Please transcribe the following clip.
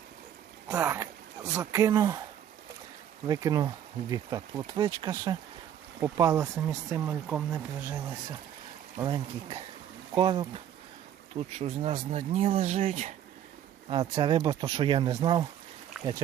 Так, закинув, викинув в бік. Так, плотвичка ще попалася між цим мальком, не прижилася. Маленький короп. Тут щось у нас на дні лежить. А ця риба, то що я не знав. Я